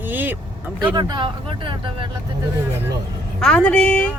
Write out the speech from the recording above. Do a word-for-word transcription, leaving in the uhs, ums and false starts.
ഈ പിന്നെ അങ്ങോട്ട് കണ്ടോ വെള്ളത്തിന്റെ? ആന്നടേ.